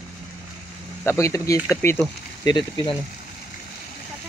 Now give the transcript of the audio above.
Tak apa, kita pergi tepi tu. Dia duduk tepi sana.